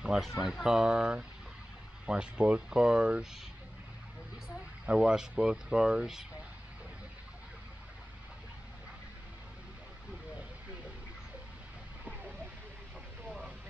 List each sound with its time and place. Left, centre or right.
0.4 s speech: centre
4.8 s speech: centre
12.0 s vehicle: right